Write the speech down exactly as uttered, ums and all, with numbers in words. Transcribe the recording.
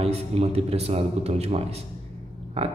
E manter pressionado o botão de mais.